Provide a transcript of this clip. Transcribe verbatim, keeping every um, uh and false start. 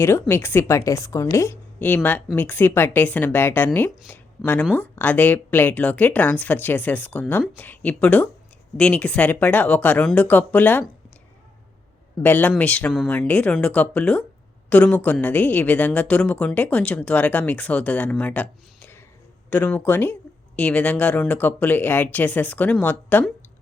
మీరు మిక్సీ పట్టేసుకోండి. ఈ మ మిక్సీ పట్టేసిన బ్యాటర్ని మనము అదే ప్లేట్లోకి ట్రాన్స్ఫర్ చేసేసుకుందాం. ఇప్పుడు దీనికి సరిపడా ఒక రెండు కప్పుల బెల్లం మిశ్రమం అండి. రెండు కప్పులు తురుముకున్నది. ఈ విధంగా తురుముకుంటే కొంచెం త్వరగా మిక్స్ అవుతుంది అనమాట. తురుముకొని ఈ విధంగా రెండు కప్పులు యాడ్ చేసేసుకొని మొత్తం.